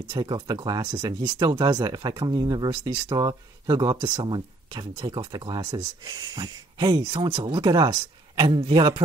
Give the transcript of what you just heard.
Take off the glasses. And he still does that. If I come to the university store, he'll go up to someone, "Kevin, take off the glasses." Like, "Hey, so-and-so, look at us." And the other